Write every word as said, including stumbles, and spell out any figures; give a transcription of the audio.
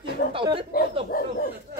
Tàu.